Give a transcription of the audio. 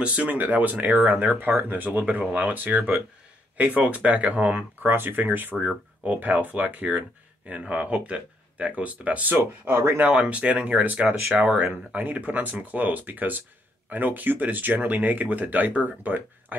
Assuming that that was an error on their part and there's a little bit of allowance here, but hey folks back at home, cross your fingers for your old pal Flek here and hope that that goes the best. So right now I'm standing here, I just got out of the shower and I need to put on some clothes because I know Cupid is generally naked with a diaper, but I